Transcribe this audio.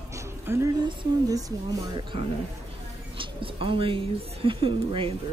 Under this one, this Walmart kind of is always ran through.